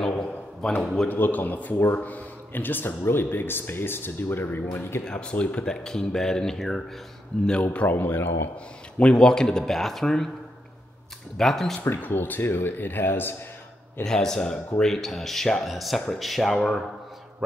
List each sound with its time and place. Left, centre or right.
0.2 s a sound: centre
1.0 s a man's voice: left
5.1 s speech: left; by 6.8 s centre
7.6 s a man's voice: left
8.9 s speech: centre
11.3 s speech: centre
11.8 s speech: left
14.0 s speech: centre